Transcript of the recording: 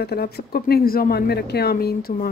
अल्लाह ताला आप सबको अपने हिफ्ज़ व अमान में रखे, आमीन।